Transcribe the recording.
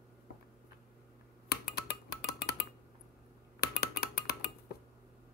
(no speech)